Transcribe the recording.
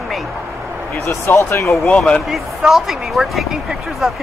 Me. He's assaulting a woman. He's assaulting me. We're taking pictures of him.